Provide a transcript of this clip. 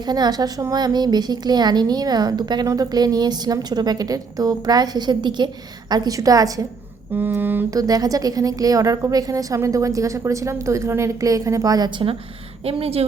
এখানে আসার সময় আমি বেশি ক্লে আনিনি, দু প্যাকেটের মতো ক্লে নিয়ে এসেছিলাম ছোটো প্যাকেটের, তো প্রায় শেষের দিকে আর কিছুটা আছে। তো দেখা যাক, এখানে ক্লে অর্ডার করবো। এখানে সামনের দোকান জিজ্ঞাসা করেছিলাম, তো ওই ধরনের ক্লে এখানে পাওয়া যাচ্ছে না। এমনি যে।